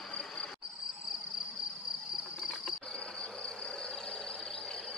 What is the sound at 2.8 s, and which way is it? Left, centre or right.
Insect, left.